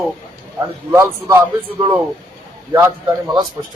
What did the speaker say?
आणि गुलाल सुद्धा आम्हीच उधळवू, या ठिकाणी मला स्पष्ट.